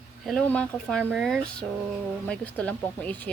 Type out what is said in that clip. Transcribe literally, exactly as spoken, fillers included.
Hello mga ka-farmers! So may gusto lang po akong i-share.